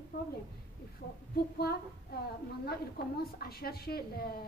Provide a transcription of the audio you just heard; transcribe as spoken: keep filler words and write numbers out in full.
Problème. Il faut, pourquoi euh, maintenant ils commencent à chercher le